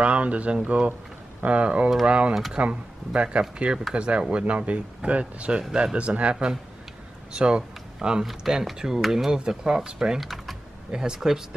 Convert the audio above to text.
Around, doesn't go all around and come back up here, because that would not be good. So that doesn't happen. So then to remove the clock spring, it has clips.